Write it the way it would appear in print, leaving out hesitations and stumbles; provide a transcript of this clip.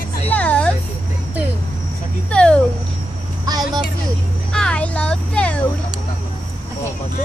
Love food. Food. I love food. I love food. Okay.